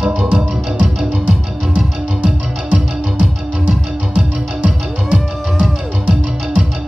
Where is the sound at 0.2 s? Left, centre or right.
Right.